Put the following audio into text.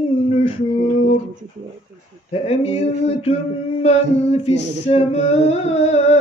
النشور. أأمنتم من في السماء؟